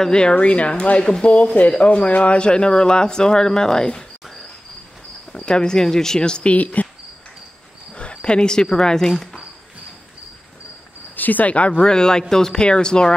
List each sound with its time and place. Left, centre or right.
0.0 s speech: left
5.3 s speech: left
6.5 s speech: left
7.9 s speech: left
11.1 s speech: left
11.8 s speech: centre